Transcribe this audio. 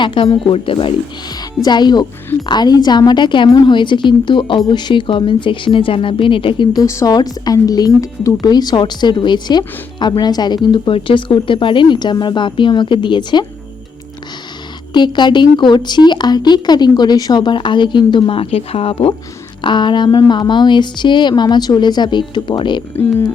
ন্যাকামো করতে পারি। যাই হোক, আর এই জামাটা কেমন হয়েছে কিন্তু অবশ্যই কমেন্ট সেকশনে জানাবেন। এটা কিন্তু shorts and link দুটোই শর্টসে রয়েছে, আপনারা চাইলে কিন্তু পারচেস করতে পারেন। এটা আমার বাপি আমাকে দিয়েছে। কেক কাটিং করছি, আর কেক কাটিং করে সবার আগে কিন্তু মাকে খাওয়াবো। আর আমার মামাও এসছে, মামা চলে যাবে একটু পরে।